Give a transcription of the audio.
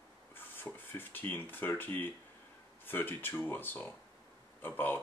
15, 30, 32 or so, about.